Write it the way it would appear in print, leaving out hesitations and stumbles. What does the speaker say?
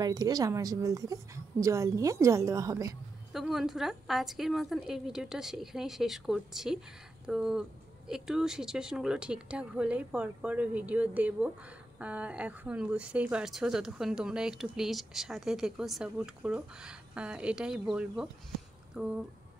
বাড়ি থেকে সাবমার্সিবল থেকে জল নিয়ে জল দেওয়া হবে। তো বন্ধুরা, আজকের মতন এই ভিডিওটা সেখানেই শেষ করছি। তো একটু সিচুয়েশনগুলো ঠিকঠাক হলেই পরপর ভিডিও দেব। এখন বুঝতেই পারছো, ততক্ষণ তোমরা একটু প্লিজ সাথে থেকো, সাপোর্ট করো, এটাই বলবো। তো।